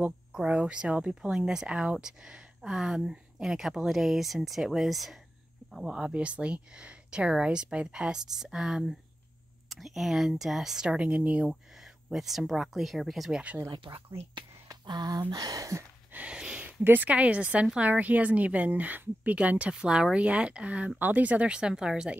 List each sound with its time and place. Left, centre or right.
0.3 s speech: centre
5.9 s speech: centre
11.8 s speech: centre
13.3 s a woman's voice: right
14.7 s speech: right
16.1 s a sound: right
16.3 s a sound: centre
16.6 s a woman's voice: right
19.7 s a woman's voice: centre
21.5 s speech: centre